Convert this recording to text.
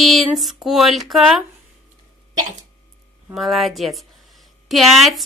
Сколько? 5. Молодец. 5.